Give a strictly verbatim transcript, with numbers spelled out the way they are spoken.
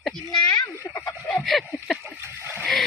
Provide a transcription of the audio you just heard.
กินน้ำ